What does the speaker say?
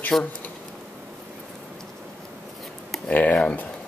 And